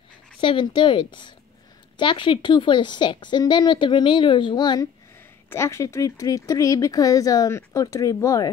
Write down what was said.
7 thirds. It's actually 2 for the 6. And then with the remainder is 1, it's actually 3, 3, 3 because, or 3 bar.